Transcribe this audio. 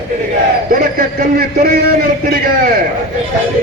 தொடக்க கல்வித்துறையே நடத்திடுக.